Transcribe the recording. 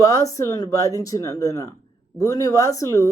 వాసులను బాధించినందున భూనివాసులు.